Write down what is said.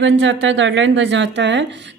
बन जाता है, गाइडलाइन बन जाता है।